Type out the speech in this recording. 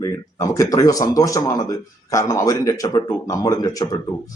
നമുക്ക് എത്രയോ സന്തോഷമാണത്. കാരണം അവരും രക്ഷപ്പെട്ടു, നമ്മളും രക്ഷപ്പെട്ടു.